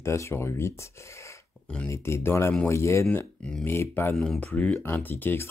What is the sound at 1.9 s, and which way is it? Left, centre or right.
Speech, left.